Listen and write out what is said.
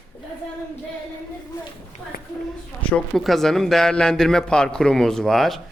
Kazanım değerlendirme parkurumuz var. Çoklu kazanım değerlendirme parkurumuz var.